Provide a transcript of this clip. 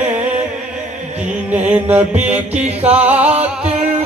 दीन नबी की खातिर।